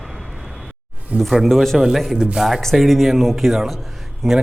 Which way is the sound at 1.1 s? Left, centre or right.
Right.